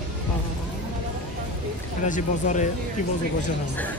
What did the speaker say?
Ev jî bazarê pîvaz û bacanan.